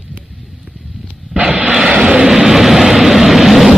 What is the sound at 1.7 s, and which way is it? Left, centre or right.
Vehicle, right.